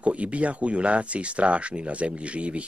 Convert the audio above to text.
I bijahu junaci strašni na zemlji živih.